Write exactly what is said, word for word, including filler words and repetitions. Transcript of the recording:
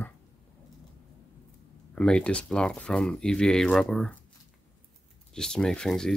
I made this block from E V A rubber just to make things easier.